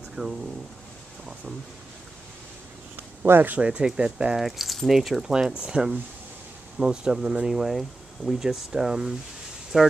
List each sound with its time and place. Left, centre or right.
0.1 s speech: centre
3.3 s speech: right
3.5 s speech: centre
4.4 s speech: centre
5.2 s speech: centre
7.5 s speech: centre